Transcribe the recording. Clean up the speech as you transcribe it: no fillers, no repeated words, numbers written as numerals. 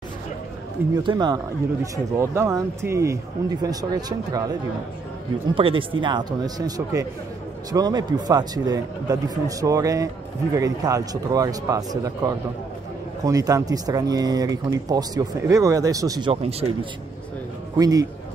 Il mio tema, glielo dicevo, ho davanti un difensore centrale, di un predestinato, nel senso che secondo me è più facile da difensore vivere di calcio, trovare spazio, d'accordo? Con i tanti stranieri, con i posti offensivi. È vero che adesso si gioca in 16, quindi.